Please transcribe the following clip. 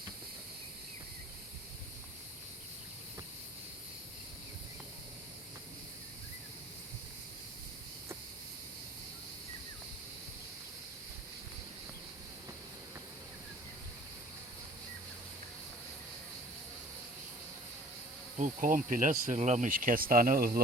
Bu komple sırlamış kestane.